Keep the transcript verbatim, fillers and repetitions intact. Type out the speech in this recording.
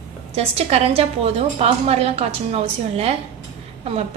Just கரைஞ்சால் போதும், பாகு மாதிரிலாம் காய்ச்சணும்னு அவசியம் இல்லை. நம்ம இப்போ.